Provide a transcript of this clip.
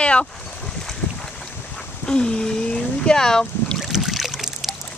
Here we go.